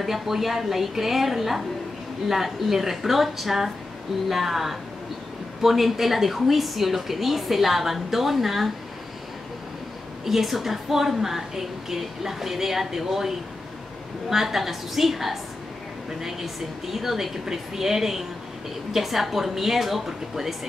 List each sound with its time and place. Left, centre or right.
0.0 s a woman's voice: centre
10.2 s a woman's voice: centre
14.3 s a woman's voice: centre